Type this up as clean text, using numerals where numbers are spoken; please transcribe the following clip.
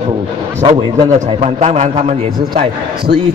组所委任的裁判，当然他们也是在11。